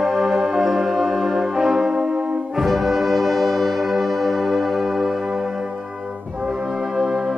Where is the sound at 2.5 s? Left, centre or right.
Centre.